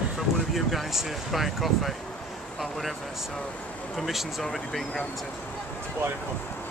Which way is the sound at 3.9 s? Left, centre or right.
Centre.